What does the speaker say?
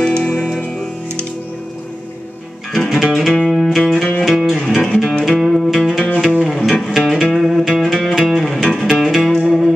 (no speech)